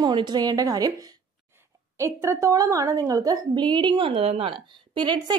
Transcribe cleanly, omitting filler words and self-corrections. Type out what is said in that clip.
Monitor ചെയ്യേണ്ട കാര്യം എത്രത്തോളമാണ് നിങ്ങൾക്ക് ബ്ലീഡിങ് വന്നതെന്നാണ്. പീരിയഡ്സ്.